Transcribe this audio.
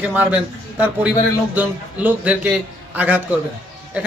মারবেন, তার পরিবারের লোকদেরকে আঘাত করবেন।